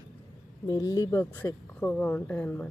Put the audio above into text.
మెల్లి బగ్స్ ఎక్కువగా ఉంటాయన్నమాట.